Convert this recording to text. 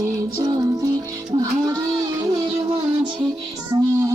যবে ঘরের মাঝে।